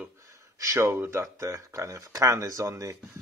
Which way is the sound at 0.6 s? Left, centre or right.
Right.